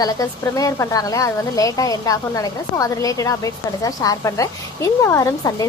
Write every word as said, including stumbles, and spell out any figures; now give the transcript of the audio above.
கலக்கல்ஸ் premier பண்ணுறாங்களே, அது வந்து லேட்டாக எண்ட் ஆகும்னு நினைக்கிறேன். ஸோ அது ரிலேட்டடாக அப்டேட்ஸ் கிடைச்சா ஷேர் பண்ணுறேன். இந்த வாரம் சண்டே.